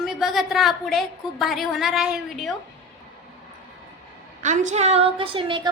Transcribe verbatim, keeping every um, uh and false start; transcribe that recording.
तुम्ही बघत राहा पुढे, खूप भारी होणार आहे व्हिडिओ. आमच्या आहो कसे मेकअप.